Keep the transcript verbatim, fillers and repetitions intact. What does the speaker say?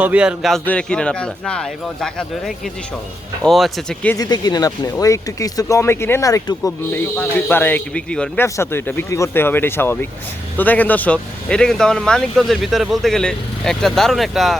সবই আর গাছ ধরে কিনেন আপনার? না, এবং জাকা ধরে কেজি সহ। ও আচ্ছা আচ্ছা, কেজিতে কিনেন আপনি। ওই একটু কিছু কমে কিনেন আর একটু কম বাড়ায় একটু বিক্রি করেন। ব্যবসা তো এটা বিক্রি করতে হবে, এটাই স্বাভাবিক। তো দেখেন দর্শক, এটা কিন্তু আমার মানিকগঞ্জের ভিতরে বলতে গেলে একটা দারুণ একটা।